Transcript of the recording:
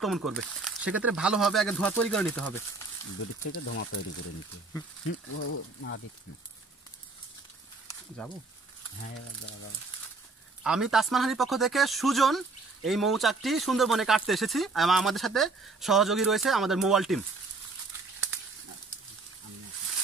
আক্রমণ করবে, সেক্ষেত্রে ভালোভাবে আগে ধোঁয়া তৈরি করে নিতে হবে। দুটির থেকে ধোঁয়া তৈরি করে নিতে হবে। না দিক না। যাবো? হ্যাঁ। আমি তাসমান হানির পক্ষ থেকে সুজন এই মৌচাকটি সুন্দরবনে কাটতে এসেছি। আমাদের সাথে সহযোগী রয়েছে আমাদের মোবাইল টিম।